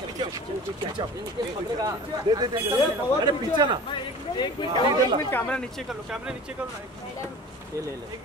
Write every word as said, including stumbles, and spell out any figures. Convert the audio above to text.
दे दे दे अरे पीछे ना। एक मिनट एक मिनट कैमरा नीचे कर लो, कैमरा नीचे करो ना। ले ले ले।